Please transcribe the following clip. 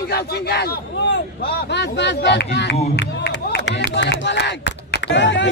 काफी दूर।